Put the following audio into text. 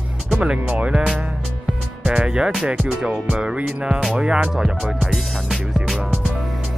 咁啊，另外咧，有一隻叫做 Marine 啦，我一陣再入去睇近少少啦。